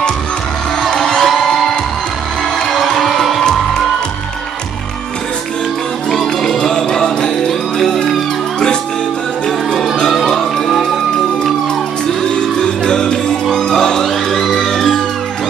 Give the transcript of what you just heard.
रिश्ते पंखों को हवा देंगे, रिश्ते दर्द को दवा देंगे, जीत कभी हार कभी।